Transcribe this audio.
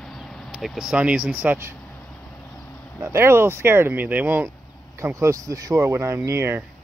Like the sunnies and such. Now, they're a little scared of me. They won't come close to the shore when I'm near.